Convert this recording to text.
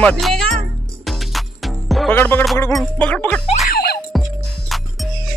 मत। पकड़ पकड़ पकड़ पकड़ पकड़ पकड़।